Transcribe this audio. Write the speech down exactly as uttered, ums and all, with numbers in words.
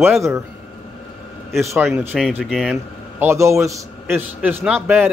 Weather is starting to change again, although it's it's it's not bad.